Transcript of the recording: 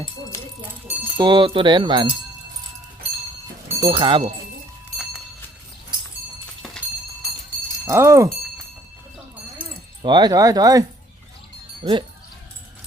ตัวเด่นหวาน ตัวขาบ่ เอา ถอยถอยถอย เฮ้ย